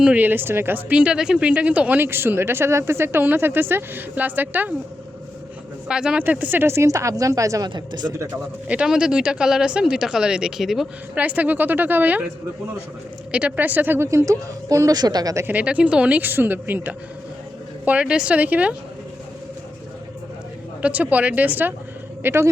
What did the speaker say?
Real স্টোনের কাজ। প্রিন্টটা দেখেন, প্রিন্টটা কিন্তু অনেক সুন্দর। এটার সাথে থাকতেছে একটা ওড়না থাকতেছে, প্লাস একটা পায়জামা থাকতেছে। এটা হচ্ছে কিন্তু আফগান পায়জামা থাকতেছে। দুটা কালার হবে। এটার মধ্যে দুইটা কালার আছে, আমি দুইটা কালারে দেখিয়ে দিব। প্রাইস থাকবে কত টাকা ভাইয়া? প্রাইস পুরো 1500 টাকা। এটা প্রাইসটা থাকবে কিন্তু 1500 টাকা। দেখেন, এটা কিন্তু অনেক সুন্দর প্রিন্টটা। পরের ড্রেসটা দেখি ভাইয়া। এটা হচ্ছে পরের ড্রেসটা, এটাও।